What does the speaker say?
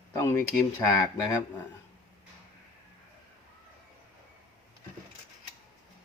ต้องมีครีมฉากนะครับ